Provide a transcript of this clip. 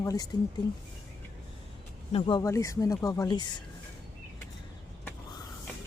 Walis tingting. Nagwawalis, may nagwawalis.